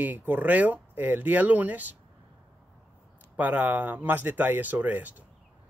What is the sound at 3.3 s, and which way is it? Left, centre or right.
Speech, right.